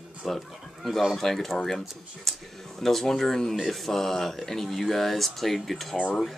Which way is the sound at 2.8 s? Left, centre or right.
Centre.